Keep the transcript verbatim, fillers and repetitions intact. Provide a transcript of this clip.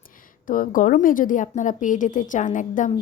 তো গরমে যদি আপনারা পেয়ে যেতে চান একদম।